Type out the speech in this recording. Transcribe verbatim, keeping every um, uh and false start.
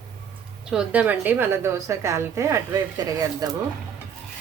చూద్దామండి, మన దోశ కాలితే అటువైపు తిరిగేద్దాము.